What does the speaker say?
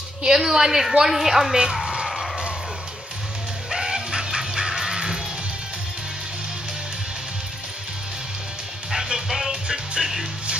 He only landed one hit on me. And the battle continues.